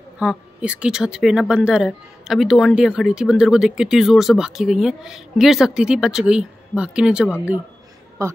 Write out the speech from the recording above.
हाँ, इसकी छत पे ना बंदर है। अभी दो आंटियाँ खड़ी थी, बंदर को देख के इतनी जोर से भाग के गई हैं, गिर सकती थी, बच गई, भाग के नीचे भाग गई। भाग।